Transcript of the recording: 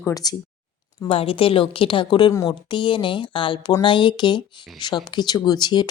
করছি। বাড়িতে লক্ষ্মী ঠাকুরের মূর্তি এনে আলপনা এঁকে সব কিছু গুছিয়ে।